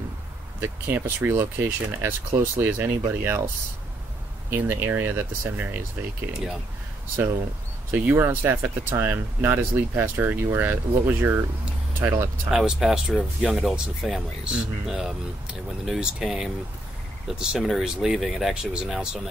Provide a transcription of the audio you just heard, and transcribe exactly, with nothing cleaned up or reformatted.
The campus relocation as closely as anybody else in the area that the seminary is vacating. Yeah. So, so you were on staff at the time, not as lead pastor. You were at, what was your title at the time? I was pastor of young adults and families. Mm-hmm. Um, and when the news came that the seminary was leaving, it actually was announced on the